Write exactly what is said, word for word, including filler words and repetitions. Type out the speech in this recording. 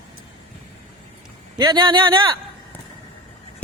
เนี่ยเนี่ยเนี่ยเนี่ย